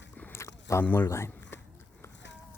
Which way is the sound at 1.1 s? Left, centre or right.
Left.